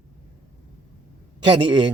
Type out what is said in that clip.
แค่นี้เอง